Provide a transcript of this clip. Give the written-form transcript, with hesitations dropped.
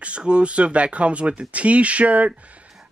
Exclusive that comes with the t-shirt.